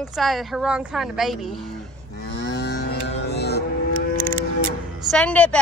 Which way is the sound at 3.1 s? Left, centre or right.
Left.